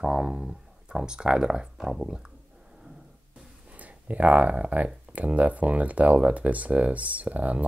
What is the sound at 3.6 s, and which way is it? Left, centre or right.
Speech, right.